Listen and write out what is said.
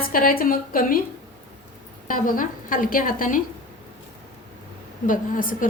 करायचं मग कमी. बघा हलक्या हाताने बघा असं कर.